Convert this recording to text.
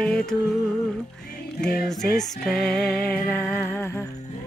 Deus espera.